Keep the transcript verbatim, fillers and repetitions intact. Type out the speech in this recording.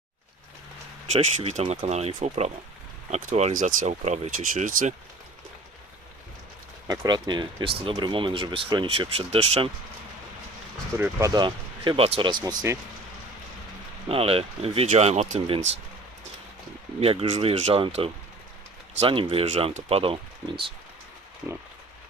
Cześć, witam na kanale Infouprawa. Aktualizacja uprawy ciecierzycy. Akuratnie jest to dobry moment, żeby schronić się przed deszczem, który pada chyba coraz mocniej. No ale wiedziałem o tym, więc jak już wyjeżdżałem, to zanim wyjeżdżałem, to padał, więc no.